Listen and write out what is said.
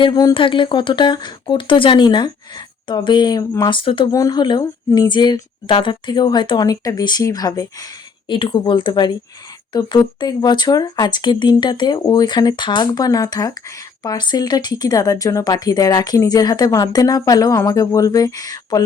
বোন থাকলে কতটা করতো জানি না, তবে মাসতুতো বোন হলেও নিজের দাদার থেকেও হয়তো অনেকটা বেশিই ভাবে, এইটুকু বলতে পারি। তো প্রত্যেক বছর আজকের দিনটাতে ও এখানে থাক বা না থাক, পার্সেলটা ঠিকই দাদার জন্য পাঠিয়ে দেয়। রাখি নিজের হাতে বাঁধতে না পারলেও আমাকে বলবে,